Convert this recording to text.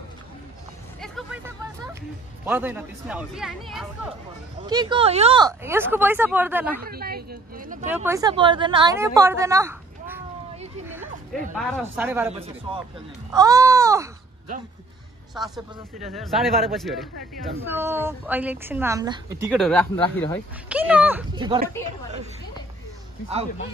यसको पैसा पर्छ? पर्दैन, त्यसमै आउँछ। के को यो? यसको पैसा पर्दैन, यो पैसा पर्दैन, होइन, यो पर्दैन। ए, 12, 12:30 पछि। ओ। 750तिर छ। 12:30 पछि अरे। सो अहिले एकछिनमा हामीलाई ए, टिकटहरू आफ्नो राखिरह है। किन? आऊ।